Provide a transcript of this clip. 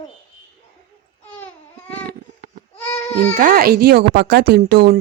ఇంకా ఇది ఒక పక్క తింటూ.